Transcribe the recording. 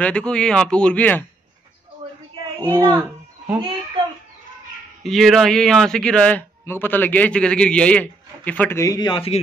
देखो ये यहाँ पे और भी है। और भी क्या है? ओ हाँ। ये रहा, ये यहाँ से गिरा है, मेरे को पता लग गया इस जगह से गिर गया ये फट गई, ये यहाँ से गिर।